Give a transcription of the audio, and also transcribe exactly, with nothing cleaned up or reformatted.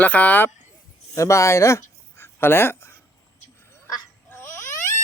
แล้วครับ บ๊ายบายนะ พอแล้ว